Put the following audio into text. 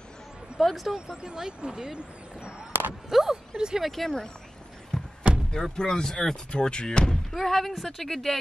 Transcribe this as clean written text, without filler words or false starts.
Bugs don't fucking like me, dude. Ooh, I just hit my camera. They were put on this earth to torture you. We were having such a good day.